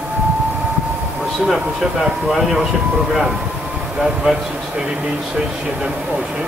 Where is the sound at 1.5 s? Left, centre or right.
Centre.